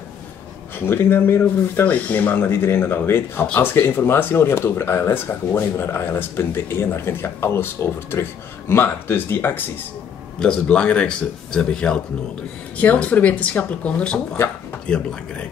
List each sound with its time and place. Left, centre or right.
0.7 s speech: left
3.7 s speech: left
10.4 s speech: centre